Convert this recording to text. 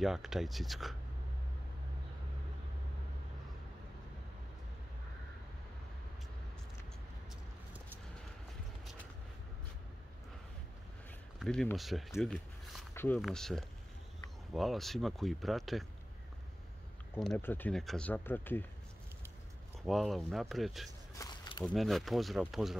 Jak taj cicko. Vidimo se, ljudi, čujemo se. Hvala svima koji prate. Ko ne prati, neka zaprati. Hvala unapred. Od mene je pozdrav, pozdrav.